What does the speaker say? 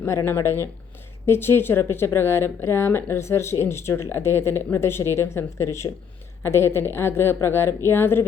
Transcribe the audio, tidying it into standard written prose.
മരണമടഞ്ഞു. നിശ്ചയിച്ചുറപ്പിച്ച പ്രകാരം രാമൻ റിസർച്ച് ഇൻസ്റ്റിറ്റ്യൂട്ടിൽ അദ്ദേഹത്തിന്റെ മൃതശരീരം സംസ്കരിച്ചു. അദ്ദേഹത്തിന്റെ ആഗ്രഹപ്രകാരം യാതൊരു.